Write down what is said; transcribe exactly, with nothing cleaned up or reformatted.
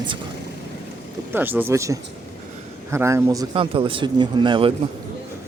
Тут теж зазвичай грає музикант, але сьогодні його не видно.